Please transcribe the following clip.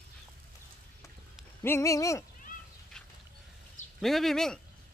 มิ่งมิ่งมิ่ง มิ่งพี่มิ่ง